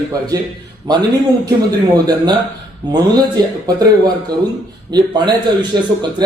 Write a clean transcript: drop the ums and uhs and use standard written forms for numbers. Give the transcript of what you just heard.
पाहिजे. माननीय मुख्यमंत्री महोदयांना म्हणूनच पत्रव्यवहार करून, म्हणजे पाण्याचा विषय असो, कचऱ्या.